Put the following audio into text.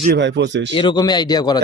জি ভাই 25। এরকমই আইডিয়া করা।